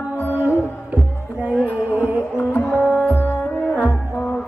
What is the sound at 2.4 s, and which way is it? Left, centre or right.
Music, left.